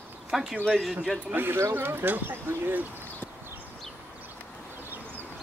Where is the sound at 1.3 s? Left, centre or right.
Right.